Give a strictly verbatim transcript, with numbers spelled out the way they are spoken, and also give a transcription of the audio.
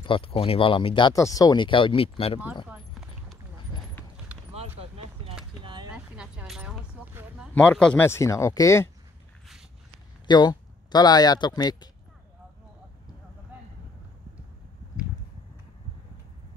Patkóni valamit, de hát azt szólni kell, hogy mit, mert... Markaz Messzinát csinálja. Messzinát csinálja, nagyon hosszú a körme. Markaz Messina, oké? Jó, találjátok még.